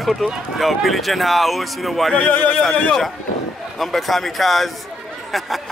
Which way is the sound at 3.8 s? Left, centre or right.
Centre.